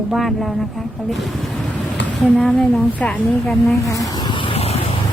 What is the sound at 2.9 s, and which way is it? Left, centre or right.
Speech, left.